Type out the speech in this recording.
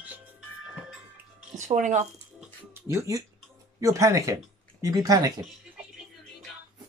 It's falling off. You're panicking. You'd be panicking.